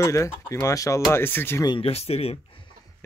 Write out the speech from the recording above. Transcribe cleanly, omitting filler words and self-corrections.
Böyle bir maşallah esirgemeyin, göstereyim.